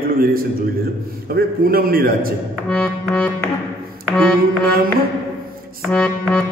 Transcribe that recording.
Variation જોઈ લેજો. હવે પૂનમની રાત છે. પૂનમ.